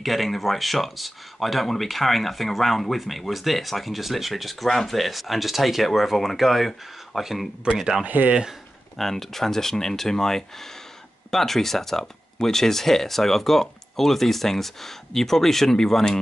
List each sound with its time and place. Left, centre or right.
0.0 s speech: centre
8.0 s speech: right
8.9 s speech: centre